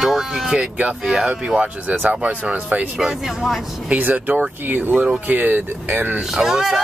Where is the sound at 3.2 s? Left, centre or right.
Centre.